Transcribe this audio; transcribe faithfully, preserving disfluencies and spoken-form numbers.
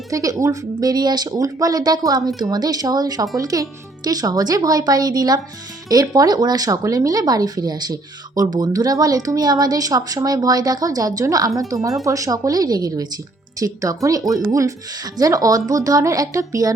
থেকে উলফ বেরিয়ে আসে। উলফ বলে, দেখো, আমি তোমাদের সহ সকলকে কে সহজে ভয় পাইয়ে দিলাম। এরপরে ওরা সকলে মিলে বাড়ি ফিরে আসে। ওর বন্ধুরা বলে, তুমি আমাদের সবসময় ভয় দেখাও, যার জন্য আমরা তোমার ওপর সকলেই রেগে রয়েছি। ঠিক তখনই ওই উলফ যেন অদ্ভুত ধরনের একটা পিয়ানো।